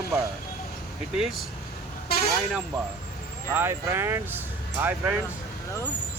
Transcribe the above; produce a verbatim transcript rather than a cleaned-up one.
Number. It is my number. Hi friends. Hi friends. Hello.